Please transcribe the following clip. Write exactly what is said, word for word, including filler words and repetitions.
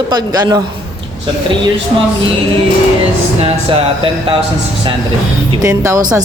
Pag ano, Sa three years, ma'am, is nasa ten thousand six hundred fifty. ten thousand.